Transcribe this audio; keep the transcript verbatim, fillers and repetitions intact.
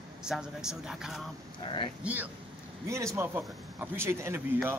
Sounds of X O dot com. All right. Yeah. Me and this motherfucker. I appreciate the interview, y'all.